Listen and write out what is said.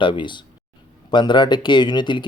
15% योजनेतील.